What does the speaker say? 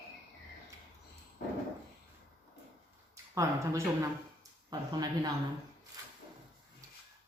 ป้อนท่านผู้ชมนำป้อนพ่อแม่พี่น้องนำ